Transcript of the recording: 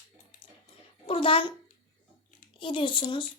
Buradan gidiyorsunuz.